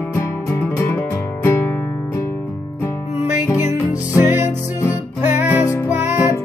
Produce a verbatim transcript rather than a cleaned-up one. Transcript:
Making sense of the past, why it's